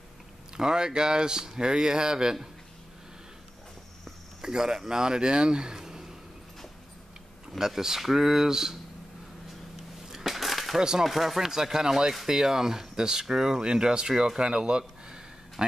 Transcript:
Alright guys, here you have it. I got it mounted in. Got the screws. Personal preference, I kind of like the screw industrial kind of look. I